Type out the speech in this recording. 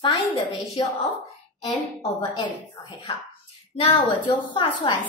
Find the ratio of M over N。OK，好，那我就画出来。